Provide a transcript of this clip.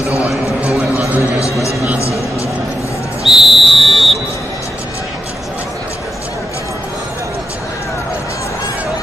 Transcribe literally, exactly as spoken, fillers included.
Illinois, Owen Rodriguez, Wisconsin.